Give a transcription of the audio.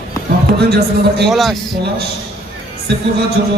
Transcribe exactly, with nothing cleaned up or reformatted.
মাফ করবেন, jersey number পলাশ। পলাশ save করবার জন্য।